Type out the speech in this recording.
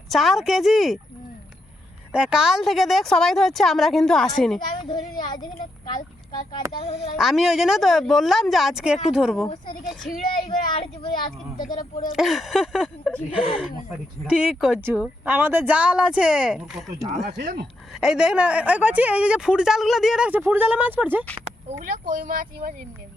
4 KG. তা কাল থেকে দেখ সবাই ধরছে, আমরা কিন্তু আসিনি। আমি ধরিনি আজ এখানে কাল কাল। আমি ওই জন্য তো বললাম যে আজকে একটু ধরবো। মশারিকে ছিঁড়ে এই করে আড়ছে বলে আজকে দাদারা পড়ে। ঠিক করছু, আমাদের জাল আছে। কত জাল আছে জানো? এই দেখ না, ওই করছি, এই যে ফুট জালগুলো দিয়ে রাখছে, ফুট জালে মাছ পড়ছে। ওগুলো কই মাছ, এই মাছ এমনি।